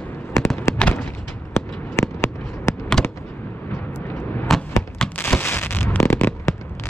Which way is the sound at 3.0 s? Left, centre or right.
Centre.